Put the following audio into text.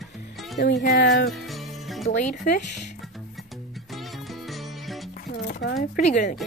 Then we have Bladefish. Okay, pretty good in the